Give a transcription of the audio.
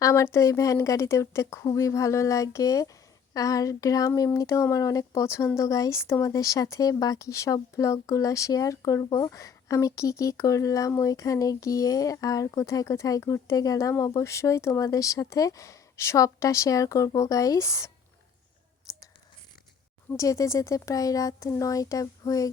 আমার তো এই ভ্যান গাড়িতে উঠতে খুবই ভালো লাগে, আর গ্রাম এমনিতেও আমার অনেক পছন্দ গাইস। তোমাদের সাথে বাকি সব ব্লগগুলো শেয়ার করব, আমি কি কি করলাম ওইখানে গিয়ে আর কোথায় কোথায় ঘুরতে গেলাম, অবশ্যই তোমাদের সাথে সবটা শেয়ার করব গাইস। যেতে যেতে প্রায় রাত 9টা হয়ে।